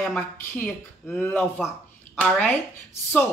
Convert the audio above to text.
am a cake lover. All right, so